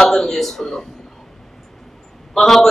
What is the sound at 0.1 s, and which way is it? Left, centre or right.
Speech, centre.